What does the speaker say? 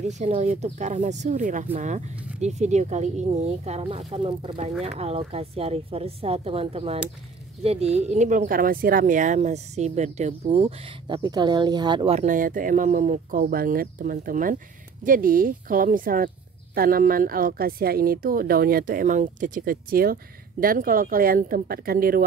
Di channel YouTube Kak Rahma Suri Rahma. Di video kali ini Kak Rahma akan memperbanyak Alocasia reversa teman-teman. Jadi ini belum Kak Rahma siram ya, masih berdebu. Tapi kalian lihat warnanya tuh emang memukau banget teman-teman. Jadi kalau misalnya tanaman alocasia ini tuh daunnya tuh emang kecil-kecil, dan kalau kalian tempatkan di ruang